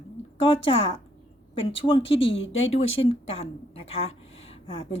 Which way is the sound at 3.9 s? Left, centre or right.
Left.